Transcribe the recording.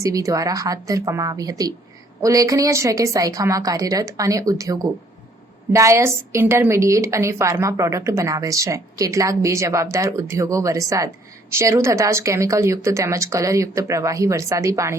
દ્વારા હાથ ધરવામાં આવી હતી. ઉલ્લેખનીય છે કે સાયખામાં કાર્યરત અને ઉદ્યોગો ડાયસ, ઇન્ટરમીડિયેટ અને ફાર્મા પ્રોડક્ટ બનાવે છે. કેટલાક બેજવાબદાર ઉદ્યોગો વરસાદ શરૂ થતાં જ કેમિકલયુક્ત તેમજ કલરયુક્ત પ્રવાહી વરસાદી પાણી.